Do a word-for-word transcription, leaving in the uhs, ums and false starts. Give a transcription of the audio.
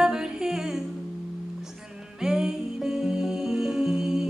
Covered hills, then maybe.